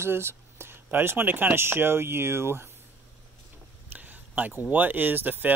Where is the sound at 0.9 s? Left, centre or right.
Right.